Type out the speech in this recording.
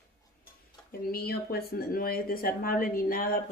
El mío pues no es desarmable ni nada.